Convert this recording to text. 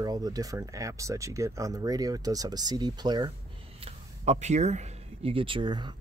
All the different apps that you get on the radio. It does have a CD player. Up here, you get your